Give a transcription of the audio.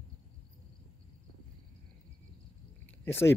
É isso aí.